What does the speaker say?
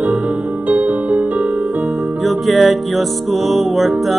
You'll get your schoolwork done.